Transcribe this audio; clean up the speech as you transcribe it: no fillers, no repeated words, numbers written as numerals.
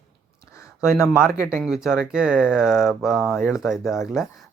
So ಇನ್ನು marketing ವಿಚಾರಕ್ಕೆ ಹೇಳ್ತಾ ಇದ್ದೆ ಆಗಲೇ.